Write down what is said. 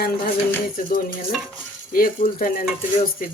छान भाजून घ्यायचं दोन ह्यानं, एक उलथाण्यानं तर व्यवस्थित.